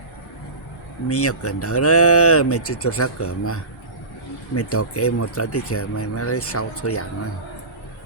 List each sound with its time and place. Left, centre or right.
1.0 s speech: left